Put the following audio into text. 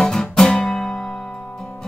(no speech)